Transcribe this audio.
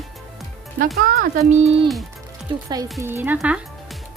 แล้วก็จะมีจุกใส่สีนะคะ